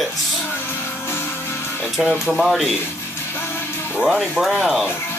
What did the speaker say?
Antonio Cromartie, Ronnie Brown.